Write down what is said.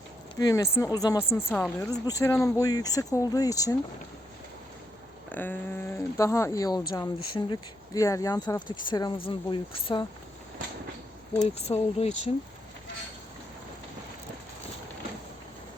Büyümesini, uzamasını sağlıyoruz. Bu seranın boyu yüksek olduğu için daha iyi olacağını düşündük. Diğer yan taraftaki seramızın boyu kısa. Boyu kısa olduğu için.